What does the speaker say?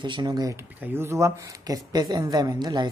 हो गया, एटीपी का यूज हुआ, caspase enzyme and the.